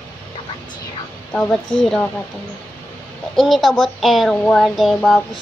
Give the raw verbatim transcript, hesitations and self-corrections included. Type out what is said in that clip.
Tobot Zero. Tobot Zero katanya. Ini Tobot Airworld deh, bagus.